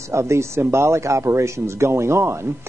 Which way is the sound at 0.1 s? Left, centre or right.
Right.